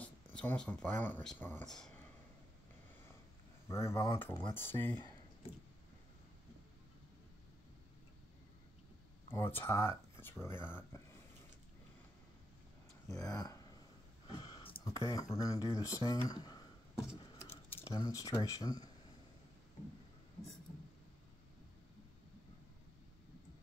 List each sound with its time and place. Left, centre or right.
0.0 s speech: centre
3.6 s speech: centre
9.3 s speech: centre
13.1 s speech: centre
16.3 s a sound: centre
17.8 s speech: centre